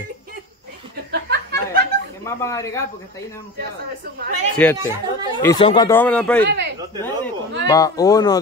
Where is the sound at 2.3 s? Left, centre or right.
Centre.